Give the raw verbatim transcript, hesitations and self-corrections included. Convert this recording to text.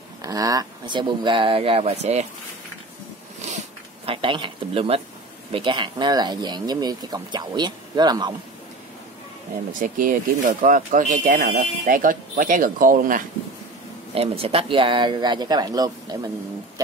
À, nó sẽ bung ra ra và sẽ phát tán hạt tùm lum hết. Vì cái hạt nó là dạng giống như cái cọng chổi, rất là mỏng. Đây, mình sẽ kia kiếm rồi có có cái trái nào đó. Đây có có trái gần khô luôn nè. Đây mình sẽ tách ra ra cho các bạn luôn để mình.